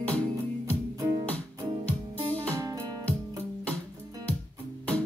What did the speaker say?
(no speech)